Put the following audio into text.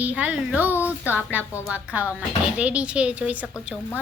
હાલો, તો આપણા પૌવા ખાવા માટે રેડી છે, જોઈ શકો છો.